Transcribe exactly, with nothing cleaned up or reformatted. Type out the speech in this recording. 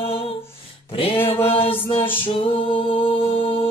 превозношу.